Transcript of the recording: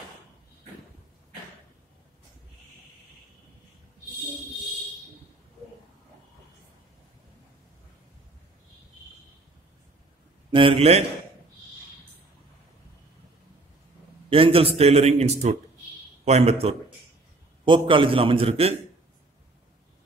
நேயர்களே, Angels tailoring institute Coimbatore Hope காலேஜில் அமைஞ்சிருக்கு.